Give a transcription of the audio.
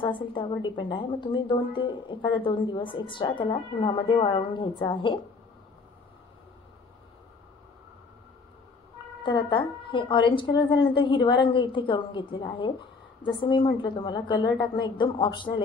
असेल त्यावर डिपेंड आहे. मग तुम्ही 2 ते एखादा 2 दिवस एक्स्ट्रा त्याला उन्हामध्ये वाळवून घ्यायचं आहे. तर आता हे ऑरेंज कलर झाल्यानंतर हिरवा रंग इथे करून घेतलेला आहे. जसं मी म्हटलं तुम्हाला कलर टाकणं एकदम ऑप्शनल.